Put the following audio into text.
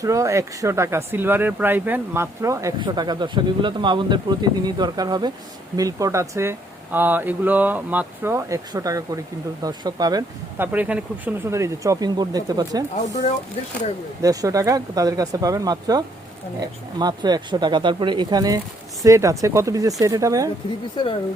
100 টাকা। সিলভারের fry pan মাত্র 100 টাকা। দর্শক, এগুলো তো মা বোনদের প্রতিদিনই দরকার হবে। মিল্কপট আছে, এগুলো মাত্র 100 টাকা করে কিন্তু দর্শক পাবেন। তারপরে এখানে খুব সুন্দর সুন্দর এই যে চপিং বোর্ড দেখতে পাচ্ছেন। আউটডোরে 150 টাকা করে। 150 টাকা তাদের কাছে পাবেন মাত্র মাত্র 100 টাকা। তারপরে এখানে সেট আছে, কত পিসের সেট এটা ভাইয়া? থ্রি পিসের।